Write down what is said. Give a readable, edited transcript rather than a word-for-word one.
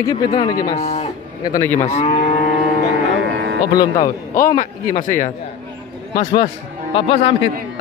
Iki pinten iki, Mas? Ngeten iki, Mas. Oh, belum tahu. Oh, Mak, iki Mas ya. Mas Bos, Pak Bos amit.